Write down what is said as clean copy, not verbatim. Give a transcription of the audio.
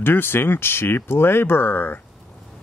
Producing cheap labor.